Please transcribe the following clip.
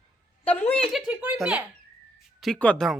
তা মুই এইটা ঠিক করিম নে? ঠিক কর ধাও।